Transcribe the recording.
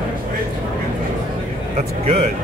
That's good.